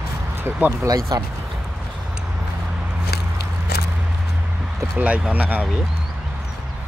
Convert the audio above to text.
ធ្វើបន់ប្រឡែងសត្វទៅប្រឡែងដល់ណាវា។